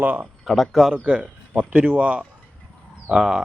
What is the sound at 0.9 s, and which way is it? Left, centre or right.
Speech, right.